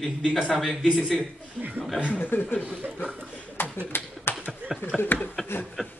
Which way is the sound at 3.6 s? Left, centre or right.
Left.